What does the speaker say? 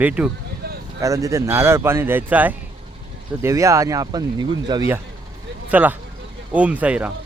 भेटू, कारण तिथे नारळ पाणी द्यायचं आहे, तर देऊया आणि आपण निघून जाऊया. चला, ओम साईराम.